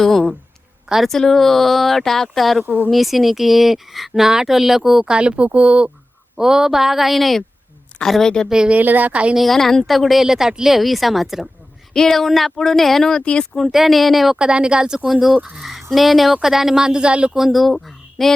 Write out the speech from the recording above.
ఖర్చులు ట్రాక్టర్కు, మిషన్కి, నాటోళ్ళకు, కలుపుకు ఓ బాగా అయినాయి. 60-70 వేలు దాకా అయినాయి. కానీ అంత కూడా వెళ్ళేటట్లేవు ఈ సంవత్సరం. ఈడ ఉన్నప్పుడు నేను తీసుకుంటే నేనే ఒక్కదాన్ని కలుసుకుందు, నేనే ఒక్కదాన్ని మందు చల్లుకుందు. నేను.